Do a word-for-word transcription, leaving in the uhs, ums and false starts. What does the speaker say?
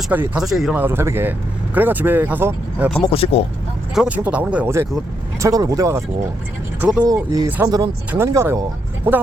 시까지 다섯 시에 일어나가지고 새벽에 그래가 집에 가서 밥 먹고 씻고 그러고 지금 또 나오는 거예요. 어제 그거 철거를 못 해와가지고. 그것도 이 사람들은 장난인 줄 알아요. 혼자.